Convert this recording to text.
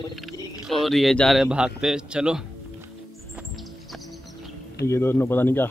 और ये जा रहे भागते, चलो। ये दोनों पता नहीं क्या।